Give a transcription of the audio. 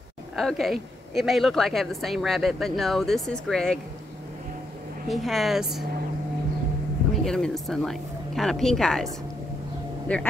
Okay, it may look like I have the same rabbit, but no, this is Greg. He has, let me get him in the sunlight, kind of pink eyes. They're